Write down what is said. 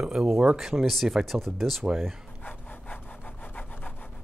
It will work. Let me see if I tilt it this way.